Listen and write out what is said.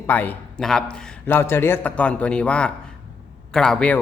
ไปนะครับ เราจะเรียกตะกอนตัวนี้ว่า gravel.